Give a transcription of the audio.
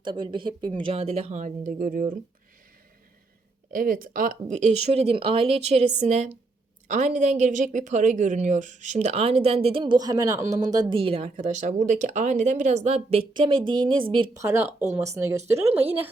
Böyle bir hep bir mücadele halinde görüyorum. Evet, şöyle diyeyim, aile içerisine aniden gelecek bir para görünüyor. Şimdi aniden dedim, bu hemen anlamında değil arkadaşlar. Buradaki aniden biraz daha beklemediğiniz bir para olmasını gösteriyor ama yine